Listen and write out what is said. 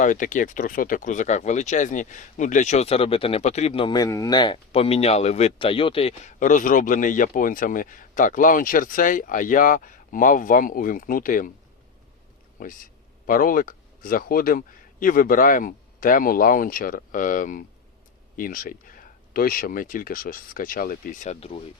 Такі, як в 300-х крузаках, величезні. Ну, для чого це робити не потрібно. Ми не поміняли вид Тойоти, розроблений японцями. Так, лаунчер цей, а я мав вам увімкнути ось паролик. Заходимо і вибираємо тему лаунчер інший. Той, що ми тільки що скачали, 52-й.